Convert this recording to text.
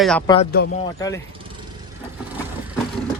આપણા ધમા હોટલે.